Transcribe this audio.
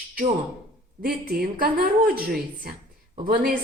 Що дитинка народжується. Вони